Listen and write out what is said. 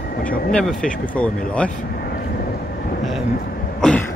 Which I've never fished before in my life.